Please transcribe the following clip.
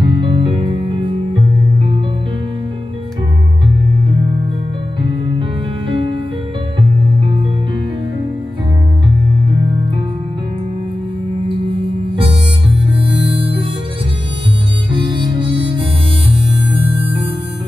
(no speech)